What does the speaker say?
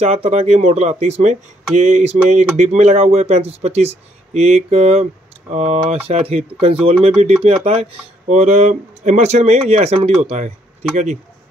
चार तरह के मॉडल आते हैं इसमें। ये इसमें एक डिप में लगा हुआ है 3525, एक शायद कंसोल में भी डिप में आता है, और इमर्शन में ये SMD होता है, ठीक है जी।